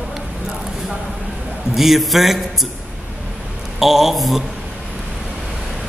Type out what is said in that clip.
The effect of.